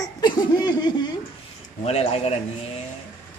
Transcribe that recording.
หัวหลายๆก็ได้นี้